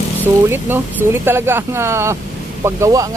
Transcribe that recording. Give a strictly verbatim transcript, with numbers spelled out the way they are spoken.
Sulit, no? Sulit talaga ang uh, paggawa.